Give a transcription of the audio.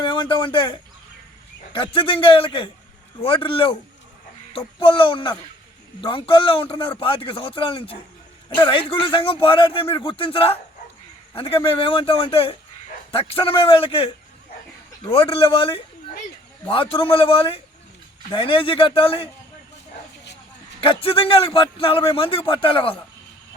ఏమంటామంటే ఖచ్చితంగా వీళ్ళకి రోడ్లు లేవు, తుప్పల్లో ఉన్నారు, డొంకల్లో ఉంటున్నారు 25 సంవత్సరాల నుంచి. అంటే రైతు కూలీ సంఘం పోరాడితే మీరు గుర్తించరా? అందుకే మేము ఏమంటామంటే తక్షణమే వీళ్ళకి రోడ్లు ఇవ్వాలి, బాత్రూములు ఇవ్వాలి, డ్రైనేజీ కట్టాలి. ఖచ్చితంగా వీళ్ళకి 40 మందికి పట్టాలు ఇవ్వాలి.